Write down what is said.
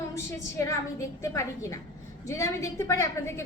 অংশে ছেঁড়া আমি দেখতে পারি কিনা। যদি আমি দেখতে পারি আপনাদেরকে।